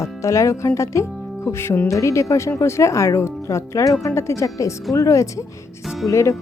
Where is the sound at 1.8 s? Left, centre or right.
Left.